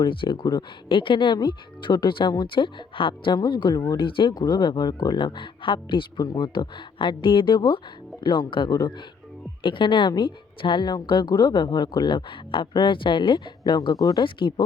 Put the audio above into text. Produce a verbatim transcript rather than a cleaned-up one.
মরিচের গুঁড়ো। এখানে আমি ছোটো চামচের হাফ চামচ গোলমরিচের গুঁড়ো ব্যবহার করলাম, হাফ টিস্পুন মতো। আর দিয়ে দেবো লঙ্কা গুঁড়ো। এখানে আমি ঝাল লঙ্কার গুঁড়ো ব্যবহার করলাম, আপনারা চাইলে লঙ্কা গুঁড়োটা স্কিপও।